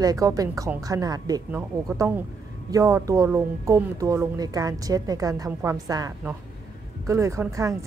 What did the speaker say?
อะไรก็เป็นของขนาดเด็กเนาะโอก็ต้องย่อตัวลงก้มตัวลงในการเช็ดในการทำความสะอาดเนาะ ก็เลยค่อนข้าง